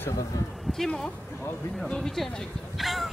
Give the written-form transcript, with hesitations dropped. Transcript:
Kim o? Bilmiyorum.